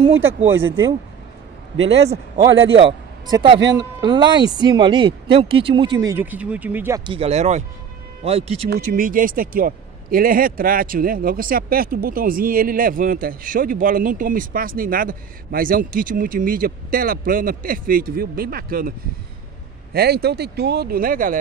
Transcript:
Muita coisa, entendeu? Beleza? Olha ali, ó. Você tá vendo lá em cima ali, tem um kit multimídia. O kit multimídia aqui, galera, olha. Olha, o kit multimídia é esse aqui, ó. Ele é retrátil, né? Logo você aperta o botãozinho e ele levanta. Show de bola, não toma espaço nem nada. Mas é um kit multimídia, tela plana, perfeito, viu? Bem bacana. É, então tem tudo, né, galera?